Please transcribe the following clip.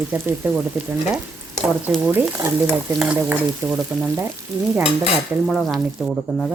ഇട്ട് കൊടുത്തിട്ടുണ്ട്. കുറച്ചുകൂടി ഉള്ളി വഴറ്റുന്നതിന്റെ കൂടെ ഇട്ട് കൊടുക്കുന്നുണ്ട്. ഇനി 2 വറ്റൽമുളകാണ് ഇട്ട് കൊടുക്കുന്നത്.